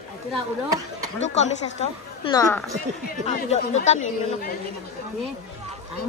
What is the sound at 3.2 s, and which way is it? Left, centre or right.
Speech, left.